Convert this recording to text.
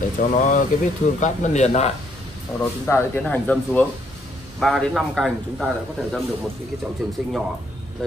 Để cho nó cái vết thương cắt nó liền lại. Sau đó chúng ta sẽ tiến hành dâm xuống 3 đến 5 cành, chúng ta đã có thể dâm được một cái chậu trường sinh nhỏ. Đây.